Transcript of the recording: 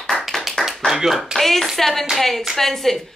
Pretty good. Is 7K expensive?